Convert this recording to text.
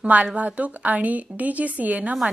मालवाहतूक आणि DGCAनं.